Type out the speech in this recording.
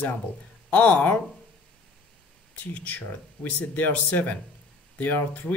Example, are teacher, we said there are 7, there are 3.